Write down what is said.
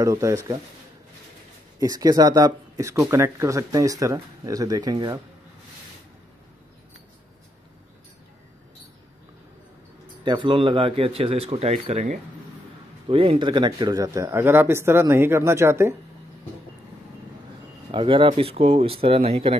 होता है इसका। इसके साथ आप इसको कनेक्ट कर सकते हैं इस तरह, जैसे देखेंगे आप टेफ्लॉन लगा के अच्छे से इसको टाइट करेंगे तो ये इंटरकनेक्टेड हो जाता है। अगर आप इस तरह नहीं करना चाहते, अगर आप इसको इस तरह नहीं कनेक्ट